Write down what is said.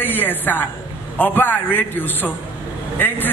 Years a ɔbaa radio so nti.